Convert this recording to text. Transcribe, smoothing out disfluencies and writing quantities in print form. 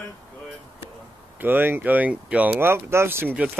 Going, going, gone. Well, that was some good.